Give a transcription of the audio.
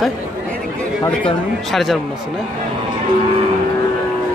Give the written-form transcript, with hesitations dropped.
4.5 মণ। 4.5 মণ আছে না?